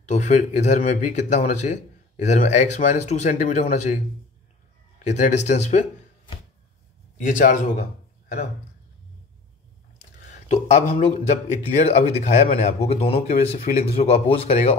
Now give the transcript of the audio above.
तो फिर इधर में भी कितना होना चाहिए, इधर में x minus 2 centimetre होना चाहिए, कितने डिस्टेंस पे ये चार्ज होगा, है ना। तो अब हम लोग जब एक क्लियर अभी दिखाया मैंने आपको कि दोनों की वजह से फील्ड एक दूसरे को अपोज करेगा।